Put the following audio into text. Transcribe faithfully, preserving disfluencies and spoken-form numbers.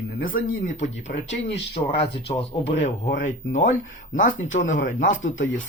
Незадійний по тій причині, що в разі чогось обрив горить нуль, у нас нічого не горить. У нас тут є.